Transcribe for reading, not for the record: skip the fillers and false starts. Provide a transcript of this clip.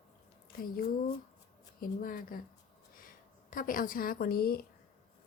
แต่ยูเห็นว่ากะ ถ้าไปเอาช้ากว่านี้